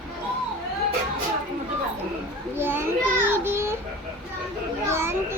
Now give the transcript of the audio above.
ఏంటి ఇది? ఏంటి?